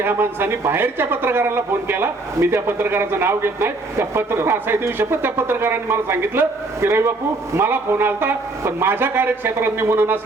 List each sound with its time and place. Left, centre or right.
0.0 s a man's voice: right